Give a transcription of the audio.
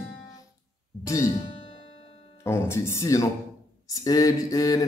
D. Ɔho nti C no A B A ne.